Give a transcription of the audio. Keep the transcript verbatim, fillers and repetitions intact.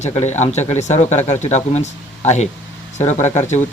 आमच्याकडे आमच्याकडे सर्व प्रकारचे डॉक्युमेंट्स आहे, सर्व प्रकारचे.